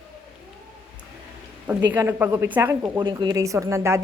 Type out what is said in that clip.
Pag di ka nagpagupit sa akin, kukunin ko yung razor ng daddy.